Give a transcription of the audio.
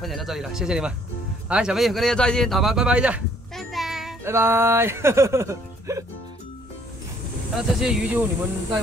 分享到这里了，谢谢你们。来，小朋友跟大家再见，打拜拜拜一下，拜拜，拜拜。那这些鱼就你们带。